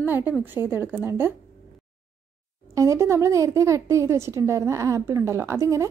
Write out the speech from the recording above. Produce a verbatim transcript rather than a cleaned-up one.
നന്നായിട്ട് മിക്സ് ചെയ്തെടുക്കുന്നുണ്ട്. എന്നിട്ട് നമ്മൾ നേരത്തെ കട്ട് ചെയ്ത് വെച്ചിട്ടുണ്ടായിരുന്ന ആപ്പിൾ ഉണ്ടല്ലോ, അതിങ്ങനെ